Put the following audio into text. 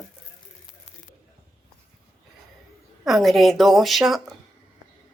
അങ്ങനെ ദോശ.